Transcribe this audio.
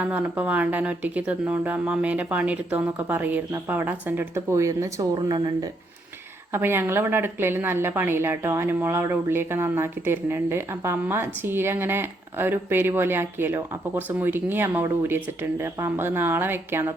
എന്ന് പറഞ്ഞപ്പോൾ വേണ്ടാൻ ഒറ്റയ്ക്ക് തിന്നുകൊണ്ട് അമ്മ അമ്മേന്റെ പണിയെടുത്തോന്നൊക്കെ പറയുമായിരുന്നു. അപ്പോൾ അവിടെ അച്ഛന്റെ അടുത്ത് പോയിരുന്ന് ചോറുണ്ണുന്നുണ്ട്. അപ്പോൾ ഞങ്ങളിവിടെ അടുക്കളയിൽ നല്ല പണിയിലാട്ടോ. അനുമോൾ അവിടെ ഉള്ളിയൊക്കെ നന്നാക്കി തരുന്നുണ്ട്. അപ്പോൾ അമ്മ ചീര അങ്ങനെ ഒരു ഉപ്പേരി പോലെ ആക്കിയല്ലോ. അപ്പോൾ കുറച്ച് മുരിങ്ങി അമ്മ അവിടെ ഊരി വെച്ചിട്ടുണ്ട്. അപ്പോൾ അമ്മ നാളെ വെക്കാന്നൊക്കെ.